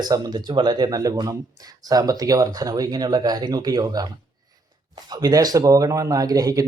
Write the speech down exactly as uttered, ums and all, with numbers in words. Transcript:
സംബന്ധിച്ച് വളരെ നല്ല ഗുണം, സാമ്പത്തിക വർധനവ്, ഇങ്ങനെയുള്ള കാര്യങ്ങൾക്ക് യോഗമാണ്. വിദേശത്ത് പോകണമെന്ന് ആഗ്രഹിക്കുന്ന.